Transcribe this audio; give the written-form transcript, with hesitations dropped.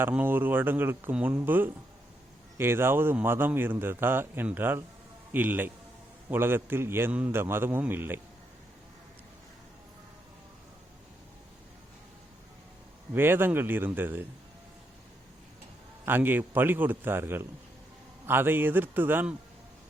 600 வருடங்களுக்கு முன்பு ஏதாவது மதம் இருந்ததா என்றால் இல்லை. உலகத்தில் எந்த மதமும் இல்லை. வேதங்கள் இருந்தது. அங்கே பலி கொடுத்தார்கள். அதை எதிர்த்து தான்.